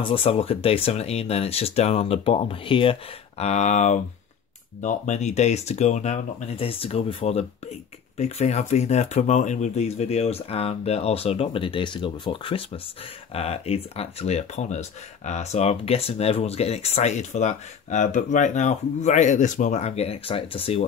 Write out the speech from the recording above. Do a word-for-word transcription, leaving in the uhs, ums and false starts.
Let's have a look at day seventeen then. It's just down on the bottom here. Um, not many days to go now. Not many days to go before the big, big thing I've been uh, promoting with these videos, and uh, also not many days to go before Christmas uh, is actually upon us. Uh, so I'm guessing everyone's getting excited for that. Uh, but right now, right at this moment, I'm getting excited to see what